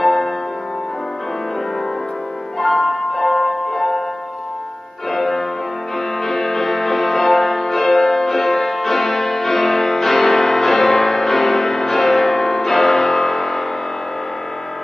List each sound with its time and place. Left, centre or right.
0.0 s music: centre
2.9 s music: centre
5.1 s music: centre